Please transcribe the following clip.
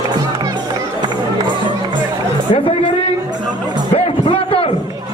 यसै गरी best blocker.